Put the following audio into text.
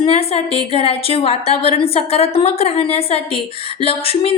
असण्यासाठी, घराचे वातावरण सकारात्मक राहण्यासाठी लक्ष्मी.